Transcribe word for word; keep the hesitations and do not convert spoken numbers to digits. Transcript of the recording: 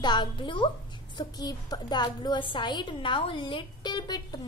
Dark blue. So keep dark blue aside. Now little bit.